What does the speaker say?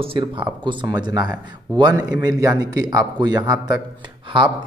सिर्फ आपको समझना है। 1 ml यानी कि आपको यहाँ तक, हाफ।